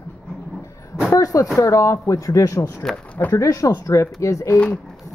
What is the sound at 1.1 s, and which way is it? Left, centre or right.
A woman's voice, left.